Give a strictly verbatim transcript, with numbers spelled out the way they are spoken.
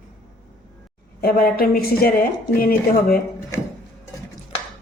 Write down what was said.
এবার একটা মিক্সি জারে নিয়ে নিতে হবে।